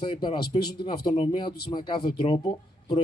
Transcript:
Θα υπερασπίσουν την αυτονομία τους με κάθε τρόπο.